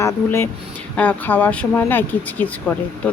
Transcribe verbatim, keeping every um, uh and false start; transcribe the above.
ধুলে খাওয়ার সময় না কিচকিচ করে। তো।